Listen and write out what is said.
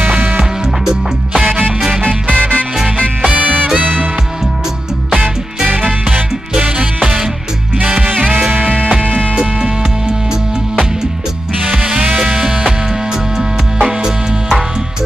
(no speech)